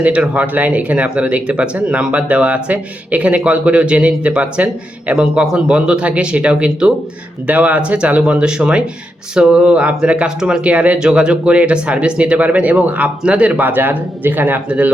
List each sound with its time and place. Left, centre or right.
0.0 s speech: centre